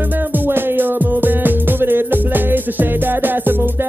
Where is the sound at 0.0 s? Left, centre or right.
Right.